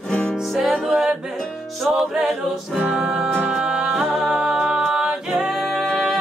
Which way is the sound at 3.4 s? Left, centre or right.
Centre.